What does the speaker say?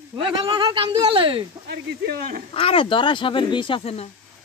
ও সালমান খান কাম দিবালে। আর কিছু না। আরে দরা সাপের বিষ আছে না।